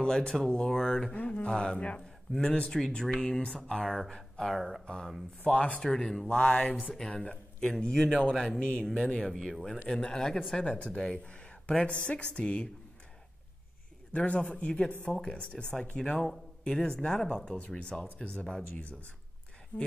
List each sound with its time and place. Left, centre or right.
0.0 s a man's voice: centre
1.1 s a man's voice: left; by 4.1 s centre
4.5 s speech: centre
5.5 s speech: left
5.8 s speech: centre; by 7.0 s left
7.0 s a man's voice: centre
14.1 s a man's voice: left
18.0 s speech: left
18.3 s speech: left